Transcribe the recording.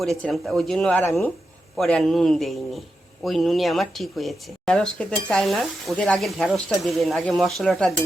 করেছিলাম, তা ওই জন্য আর আমি পরে আর নুন দেইনি, ওই নুনে আমার ঠিক হয়েছে। ঢ্যাঁড়স খেতে চায় না, ওদের আগে ঢ্যাঁড়সটা দেবেন, আগে মশলাটা দেবেন।